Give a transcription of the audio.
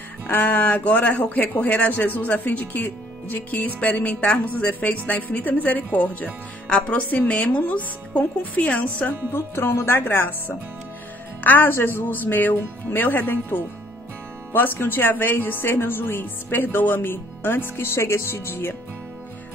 Agora recorrer a Jesus a fim de que experimentarmos os efeitos da infinita misericórdia. Aproximemo-nos com confiança do trono da graça. Ah, Jesus meu, meu Redentor, vós que um dia haveis de ser meu juiz, perdoa-me antes que chegue este dia.